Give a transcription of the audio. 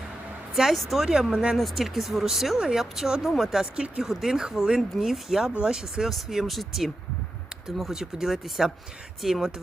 Ця історія мене настільки зворушила, я почала думати, а скільки годин, хвилин, днів я була щаслива в своєму житті. Тому хочу поділитися цією.